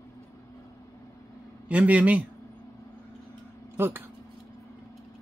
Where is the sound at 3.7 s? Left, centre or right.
Right.